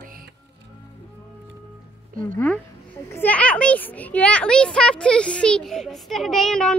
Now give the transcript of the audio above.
Mm-hmm. So you at least have to stand on.